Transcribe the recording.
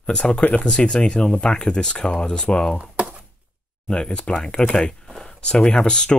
Let's have a quick look and see if there's anything on the back of this card as well. No, it's blank. Okay, so we have a story.